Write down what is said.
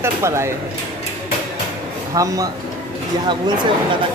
पर आए हैं। हम यहाँ उनसे मुलाकात।